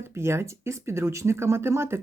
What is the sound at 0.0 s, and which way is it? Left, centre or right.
Speech, right.